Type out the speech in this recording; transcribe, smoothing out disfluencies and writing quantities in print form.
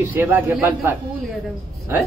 सेवा के बल पर।